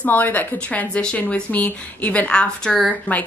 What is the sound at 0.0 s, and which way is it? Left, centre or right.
A woman's voice, left.